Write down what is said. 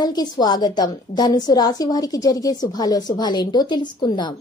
కి స్వాగతం. ధనుసు రాశి వారికి జరిగే శుభాలు అశుభాలేంటో తెలుసుకుందాం.